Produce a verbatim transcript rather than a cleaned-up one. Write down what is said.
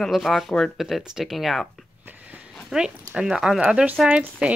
Look awkward with it sticking out. All right, and the, on the other side, same.